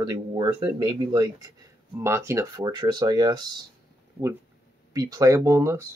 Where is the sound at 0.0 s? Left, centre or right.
Centre.